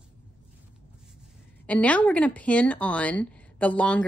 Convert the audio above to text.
And now we're gonna pin on the longer